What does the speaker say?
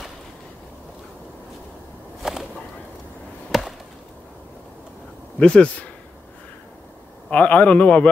This is, I don't know how